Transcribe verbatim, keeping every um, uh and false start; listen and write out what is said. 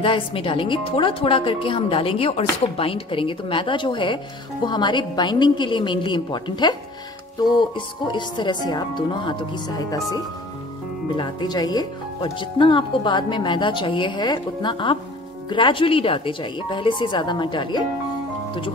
मैदा इसमें डालेंगे, थोड़ा थोड़ा करके हम डालेंगे और इसको बाइंड करेंगे। तो मैदा जो है वो हमारे बाइंडिंग के लिए मेनली इंपॉर्टेंट है। तो इसको इस तरह से आप दोनों हाथों की सहायता से मिलाते जाइए और जितना आपको बाद में मैदा चाहिए है उतना आप ग्रेजुअली डालते जाइए, पहले से ज्यादा मत डालिए। तो जो